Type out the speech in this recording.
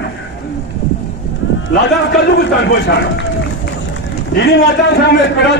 ལ་དྭགས་ཀ་ཟུག་བརྟན་པོ་ཆ་ནོག། དེ་རིང་ང་ཏང་ཚང་མས་སྤེ་ར་